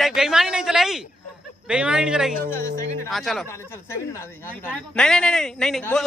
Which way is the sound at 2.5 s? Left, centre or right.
Centre.